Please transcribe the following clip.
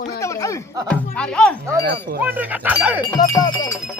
யார் யார்? மூன்று கட்டார்கள்.